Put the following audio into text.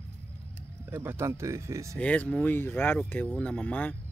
Es bastante difícil. Es muy raro que una mamá.